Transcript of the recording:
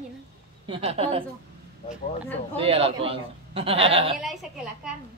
Alfonso. Alfonso. Sí, el Alfonso. La Daniela dice que la Carmen.